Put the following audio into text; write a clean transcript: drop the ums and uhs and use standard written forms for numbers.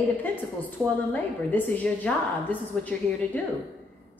Eight of Pentacles, toil and labor. This is your job. This is what you're here to do.